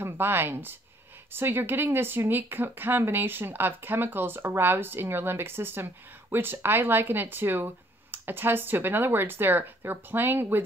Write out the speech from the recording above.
Combined. So you're getting this unique combination of chemicals aroused in your limbic system, which I liken it to a test tube. In other words, they're playing with